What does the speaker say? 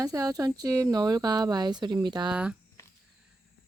안녕하세요. 촌집 노을과 마이솔입니다.